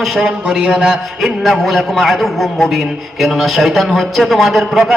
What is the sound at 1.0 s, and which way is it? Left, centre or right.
A man's voice, centre.